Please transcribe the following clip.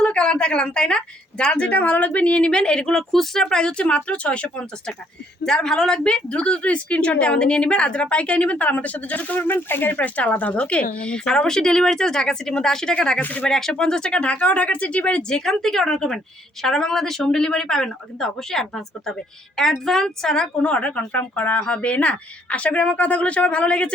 Colour দেখালাম, তাই না? যার যেটা ভালো লাগবে নিয়ে নেবেন। এগুলো খুচরা প্রাইস হচ্ছে মাত্র 650 টাকা। যার ভালো লাগবে দ্রুত দ্রুত স্ক্রিনশট দিয়ে আমাদের নিয়ে নেবেন। আর যারা পাইকারি নেবেন তারা আমাদের সাথে যোগাযোগ করবেন, পাইকারি প্রাইসটা আলাদা হবে, ওকে? আর অবশ্যই ডেলিভারি চার্জ ঢাকা সিটির মধ্যে 80 টাকা, ঢাকা সিটি বাইরে 150 টাকা। ঢাকা ও ঢাকার সিটি বাইরে যেখান থেকে অর্ডার করবেন সারা বাংলাদেশ হোম ডেলিভারি পাবেন, কিন্তু অবশ্যই অ্যাডভান্স করতে হবে। অ্যাডভান্স ছাড়া কোনো অর্ডার কনফার্ম করা হবে না। আশা করি আমার কথাগুলো সবার ভালো লেগেছে।